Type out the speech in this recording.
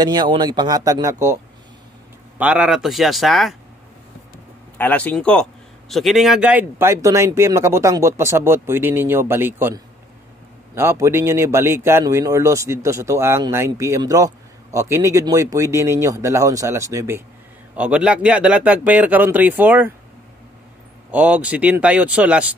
Niya unang ipanghatag nako para ra to siya sa alas 5. So kini nga guide 5 to 9 PM nakabutang bot pasabot, pwede ninyo balikon. No, pwede niyo ni balikan win or loss dito sa tuang 9 PM draw. O kini gyud mo'y pwede ninyo dalahon sa alas 9. O good luck diya, dalatag pair karon 3-4 og 78 last.